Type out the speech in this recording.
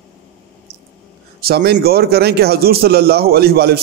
सामीन गौर करें कि हज़ूर सल्लल्लाहु अलैहि।